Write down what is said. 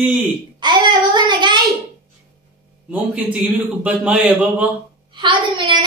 أيوه يا بابا أنا جاي. ممكن تجيبي لي كوباية مية يا بابا؟ حاضر من.